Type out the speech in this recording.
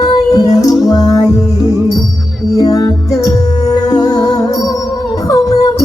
พระไวย อยากเจอ คงลำ